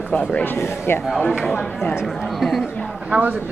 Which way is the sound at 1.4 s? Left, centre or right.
Centre.